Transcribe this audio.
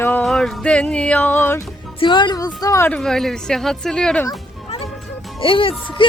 Dönüyor. Tivoli Bus'ta vardı böyle bir şey hatırlıyorum. Evet, sıkı.